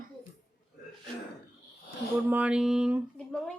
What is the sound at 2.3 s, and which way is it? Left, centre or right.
A woman's voice, centre.